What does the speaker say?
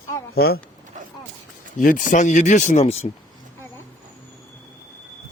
Evet. Ha? Evet. Sen 7 yaşında mısın? Evet.